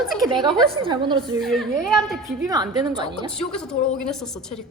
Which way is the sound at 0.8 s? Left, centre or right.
Centre.